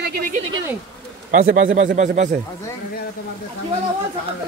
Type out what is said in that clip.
Pase, pase, pase, pase, pase.